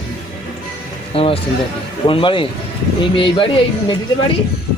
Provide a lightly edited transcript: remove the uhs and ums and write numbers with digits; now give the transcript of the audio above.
আমার কোন বাড়ি? এই বাড়ি, এই মেয়েটিদের বাড়ি।